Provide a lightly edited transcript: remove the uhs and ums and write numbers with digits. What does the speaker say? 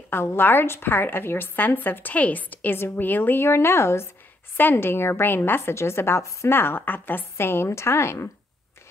A large part of your sense of taste is really your nose sending your brain messages about smell at the same time.